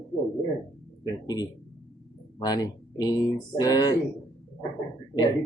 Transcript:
Ke kiri. Ha ni insert.